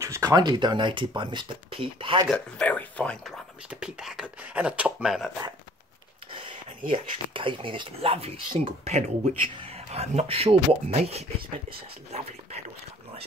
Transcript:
Which was kindly donated by Mr. Pete Haggart, very fine drummer, Mr. Pete Haggart, and a top man at that. And he actually gave me this lovely single pedal, which I'm not sure what make it is, but it's this lovely pedal. It's got a nice